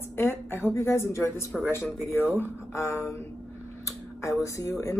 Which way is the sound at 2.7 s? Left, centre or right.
Left.